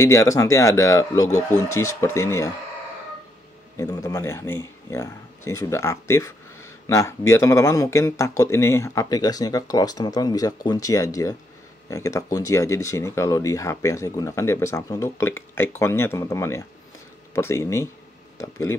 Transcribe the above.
Di atas nanti ada logo kunci seperti ini ya. Ini teman-teman ya, nih ya, ini sudah aktif. Nah, biar teman-teman mungkin takut ini aplikasinya ke close, teman-teman bisa kunci aja. Ya, kita kunci aja di sini. Kalau di HP yang saya gunakan, di HP Samsung tuh klik ikonnya teman-teman ya. Seperti ini, kita pilih.